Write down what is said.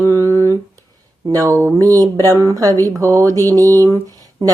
नौमि ब्रह्मविबोधिनीं।